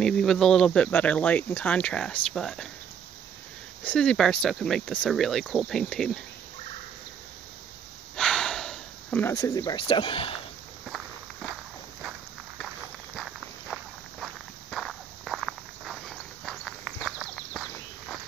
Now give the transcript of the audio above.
Maybe with a little bit better light and contrast, but Susie Barstow could make this a really cool painting. I'm not Susie Barstow.